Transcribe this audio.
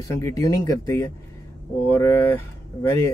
किस्म की ट्यूनिंग करती है और वेरी।